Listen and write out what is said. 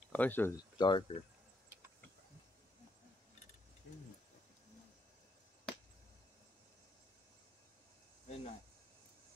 I wish it was darker. Midnight.